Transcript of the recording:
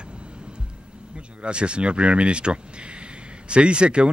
Muchas gracias, señor primer ministro. Se dice que